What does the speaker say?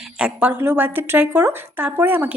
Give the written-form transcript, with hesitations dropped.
একবার হলেও বাড়িতে ট্রাই করো, তারপরে আমাকে।